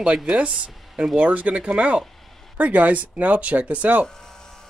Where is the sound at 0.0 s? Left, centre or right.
Right.